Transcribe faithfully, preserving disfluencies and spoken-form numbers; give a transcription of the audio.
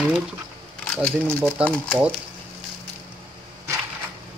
Muito, fazendo botar no pote.